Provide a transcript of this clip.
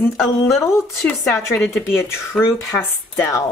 A little too saturated to be a true pastel.